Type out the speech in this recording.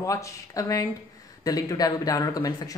Watch event. The link to that will be down in the comment section.